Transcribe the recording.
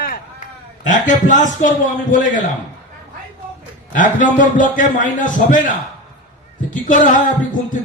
একে প্লাস করব, আমি বলে গেলাম। 1 নম্বর ব্লকে মাইনাস হবে না। কি করে হয় আপনি গুনতি?